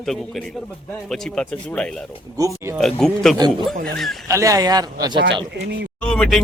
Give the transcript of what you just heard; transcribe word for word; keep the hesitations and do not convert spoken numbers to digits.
ગુફ્તગુ કરી લો, પછી પાછા જોડાયેલા રહો. ગુપ્ત ગુપ્તગુ. અલ્યા યાર, અચ્છા ચાલો. મીટિંગ.